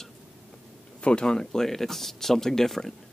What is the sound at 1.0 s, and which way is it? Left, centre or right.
Speech, left.